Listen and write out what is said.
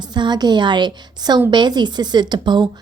စားခဲ့ရတဲ့စုံပဲစီစစ်စစ်တပုံး။